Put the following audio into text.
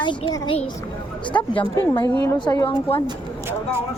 Hi guys. Stop jumping, mahihilo sa'yo ang kwan.